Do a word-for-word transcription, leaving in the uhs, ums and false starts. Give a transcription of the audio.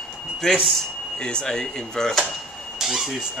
This is a inverter. This is